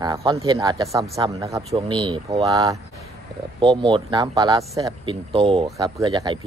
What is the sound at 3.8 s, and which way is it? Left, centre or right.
Speech, centre.